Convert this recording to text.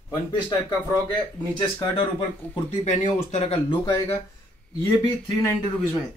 One piece type का frock है, नीचे स्कर्ट और ऊपर कुर्ती पहनी हो उस तरह का लुक आएगा। ये भी 390 रुपीज में।